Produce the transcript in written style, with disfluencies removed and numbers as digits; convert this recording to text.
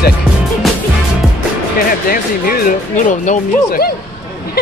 Can't have dancing music, noodle, no music.